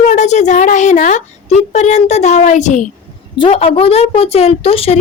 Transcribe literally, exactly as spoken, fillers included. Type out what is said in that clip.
वडाचे झाड आहे ना, तिथपर्यंत धावायचे. जो अगोदर पोचेल तो शरीर.